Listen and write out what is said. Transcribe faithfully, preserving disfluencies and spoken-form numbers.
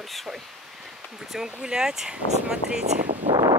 Большой. Будем гулять, смотреть.